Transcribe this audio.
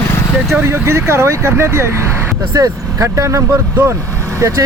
त्याच्यावर योग्य ती कारवाई करण्यात यावी. तसेच खड्डा नंबर 2 त्याचे.